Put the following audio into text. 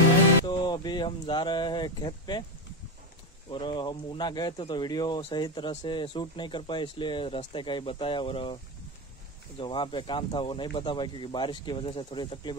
तो अभी हम जा रहे हैं खेत पे और हम ऊना गए थे तो वीडियो सही तरह से शूट नहीं कर पाए, इसलिए रास्ते का ही बताया और जो वहाँ पे काम था वो नहीं बता पाए क्योंकि बारिश की वजह से थोड़ी तकलीफ।